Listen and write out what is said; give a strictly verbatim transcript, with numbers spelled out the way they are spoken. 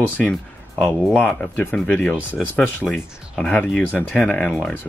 Posting a lot of different videos, especially on how to use antenna analyzers.